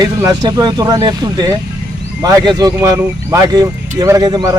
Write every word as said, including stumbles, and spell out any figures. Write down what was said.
రైతులు నష్టపోతుర్రని చెప్తుంటే మాకే జోకుమాను, మాకే ఎవరికైతే మా.